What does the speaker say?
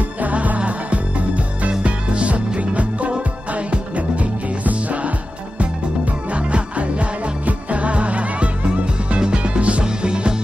Sa tuwing ako ay nag-iisa, naaalala kita. Sa tuwing